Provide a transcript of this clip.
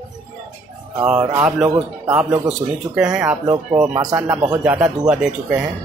और आप लोग तो सुन ही चुके हैं, आप लोग को माशाअल्लाह बहुत ज़्यादा दुआ दे चुके हैं।